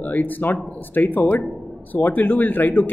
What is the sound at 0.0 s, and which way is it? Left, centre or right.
Speech, left.